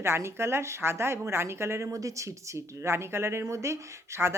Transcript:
রানি colour, সাদা এবং রানি কালারের মধ্যে ছিটছিট, রানি কালারের মধ্যে সাদা।